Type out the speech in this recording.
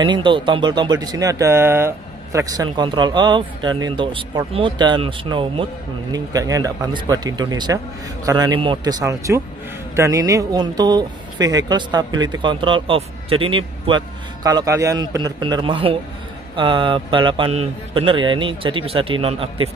Ini untuk tombol-tombol di sini ada traction control off, dan ini untuk sport mode dan snow mode. Ini kayaknya tidak pantas buat di Indonesia karena ini mode salju. Dan ini untuk vehicle stability control off. Jadi ini buat kalau kalian bener-bener mau balapan bener ya, ini jadi bisa di nonaktif.